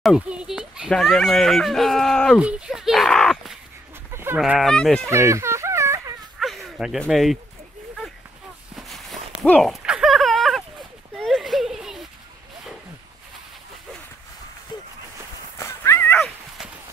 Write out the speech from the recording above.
Can't get me. No! Ah! Ah, missed me. Can't get me. Whoa!